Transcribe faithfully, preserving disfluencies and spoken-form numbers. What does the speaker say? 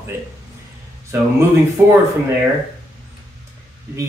It. So moving forward from there, the